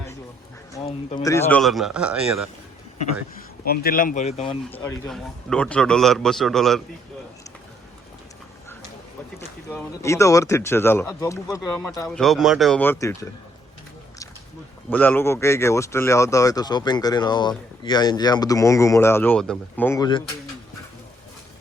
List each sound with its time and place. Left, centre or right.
1.2 s a man's voice: centre
3.6 s speech: left
4.8 s a man's voice: centre
9.6 s speech: centre
14.8 s speech: centre